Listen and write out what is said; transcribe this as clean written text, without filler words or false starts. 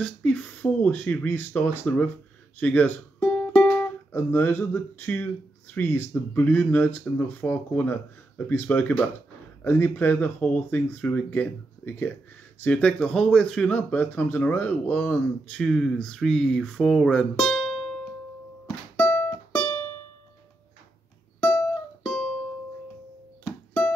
Just before she restarts the riff, she goes, and those are the 2 threes, the blue notes in the far corner that we spoke about. And then you play the whole thing through again. Okay, so you take the whole way through now, both times in a row. 1, 2, 3, 4, and.